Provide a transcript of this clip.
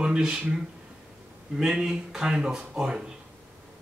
Condition, many kind of oil.